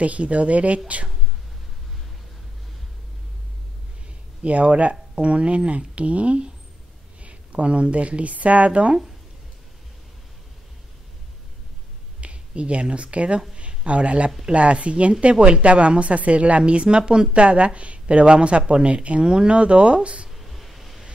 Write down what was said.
Tejido derecho. Y ahora unen aquí con un deslizado y ya nos quedó. Ahora la siguiente vuelta vamos a hacer la misma puntada, pero vamos a poner en 1, 2.